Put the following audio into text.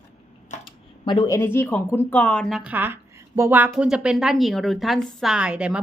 มาดู energy ของคุณก่อนนะคะบอกว่าคุณจะเป็นท่านหญิงหรือท่านชายได้มา